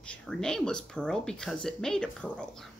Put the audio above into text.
Her name was Pearl because it made a pearl.